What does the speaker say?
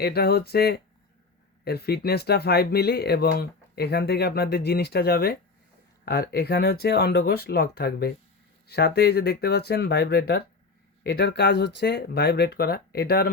এটা হচ্ছে এর ফিটনেসটা 5 মিলি এবং এখান থেকে আপনাদের জিনিসটা যাবে, আর এখানে হচ্ছে অন্ডকোষ লক থাকবে। সাথে এই যে দেখতে পাচ্ছেন ভাইব্রেটার, এটার কাজ হচ্ছে ভাইব্রেট করা। এটার।